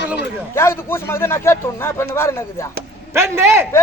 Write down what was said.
கேக்குது கூசமாக்குது, நான் கேட்டு இப்ப என்ன வேற என்னக்குதா? பெண்ணே.